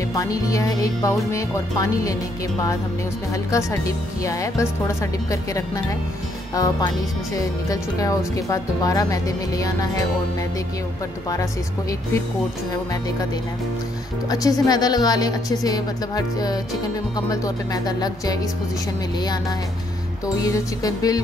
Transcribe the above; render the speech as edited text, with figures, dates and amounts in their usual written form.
पानी लिया है एक बाउल में और पानी लेने के बाद हमने उसमें हल्का सा डिप किया है, बस थोड़ा सा डिप करके रखना है। पानी इसमें से निकल चुका है और उसके बाद दोबारा मैदे में ले आना है और मैदे के ऊपर दोबारा से इसको एक फिर कोट जो है वो मैदे का देना है। तो अच्छे से मैदा लगा लें, अच्छे से, मतलब हर चिकन पे मुकम्मल तौर पे मैदा लग जाए, इस पोजीशन में ले आना है। तो ये जो चिकन।